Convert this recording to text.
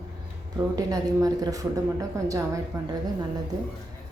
Protein அதிகமாக இருக்கிற food மட்டும் கொஞ்சம் அவாய்ட் பண்ணுறது நல்லது.